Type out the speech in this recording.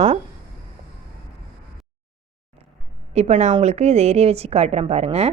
இப்போ நான் உங்களுக்கு இதை எரிய வச்சு காட்டுறேன் பாருங்கள்.